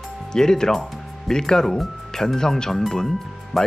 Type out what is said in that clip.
예를 들어 밀가루, 변성 전분,